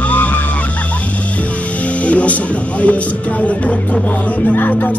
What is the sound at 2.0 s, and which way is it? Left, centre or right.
Music, left.